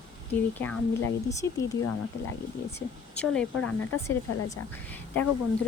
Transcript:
দিদিকে আমি লাগিয়ে দিয়েছি, দিদিও আমাকে লাগিয়ে দিয়েছে। চলো এরপর রান্নাটা সেরে ফেলা যাক। দেখো বন্ধুরা।